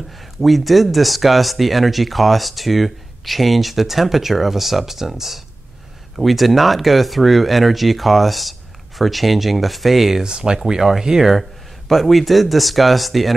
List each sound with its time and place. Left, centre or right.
0.1 s speech: centre
10.2 s speech: centre
11.9 s speech: centre